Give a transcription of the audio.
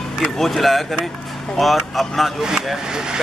कि वो चलाया करें और अपना जो भी है।